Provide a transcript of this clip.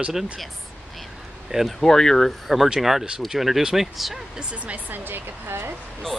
Resident? Yes, I am. And who are your emerging artists? Would you introduce me? Sure. This is my son, Jacob Hood. He's